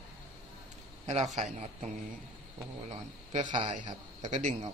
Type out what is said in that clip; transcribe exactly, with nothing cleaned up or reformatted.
ให้เราไขน็อตตรงนี้โอ้โหร้อนเพื่อคลายครับ แล้วก็ดึงออก